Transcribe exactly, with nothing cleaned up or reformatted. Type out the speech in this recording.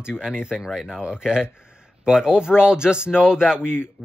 Do anything right now, okay? But overall, just know that we